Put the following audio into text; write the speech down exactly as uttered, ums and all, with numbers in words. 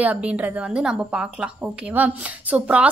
அப்படின்றத வந்து நம்ம பார்க்கலாம். ஓகேவா? So process.